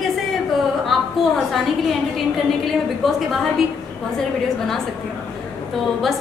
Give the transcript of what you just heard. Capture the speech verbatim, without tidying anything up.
से आपको हंसाने के लिए, एंटरटेन करने के लिए मैं बिग बॉस के बाहर भी बहुत सारे वीडियोस बना सकती हूँ। तो बस।